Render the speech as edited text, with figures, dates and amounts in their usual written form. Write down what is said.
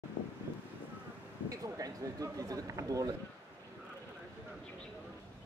这种感觉就比这个大多了。